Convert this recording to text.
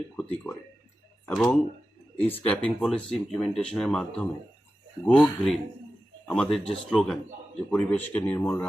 ক্ষতি করে। এবং এই স্ক্র্যাপিং পলিসি ইমপ্লিমেন্টেশনের মাধ্যমে গো গ্রিন আমাদের যে স্লোগান, যে পরিবেশকে নির্মল।